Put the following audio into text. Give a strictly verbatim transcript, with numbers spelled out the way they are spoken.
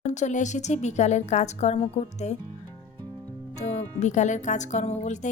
চলে এসেছি বিকালের কাজকর্ম করতে। তো বিকালের কাজকর্ম বলতে।